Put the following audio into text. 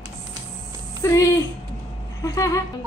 3.